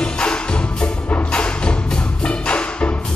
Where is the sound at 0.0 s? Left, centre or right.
Centre.